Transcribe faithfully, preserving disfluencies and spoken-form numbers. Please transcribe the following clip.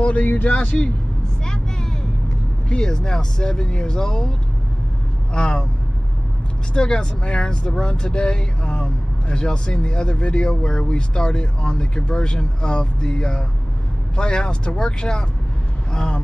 Old are you, Joshy? Seven. He is now seven years old. Um, still got some errands to run today. Um, as y'all seen the other video where we started on the conversion of the uh, Playhouse to workshop. Um,